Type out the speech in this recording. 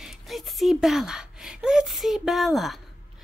Let's see Bella. Let's see Bella.